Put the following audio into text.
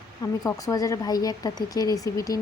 আমি কক্সবাজারের ভাইয়া একটা থেকে রেসিপিটি।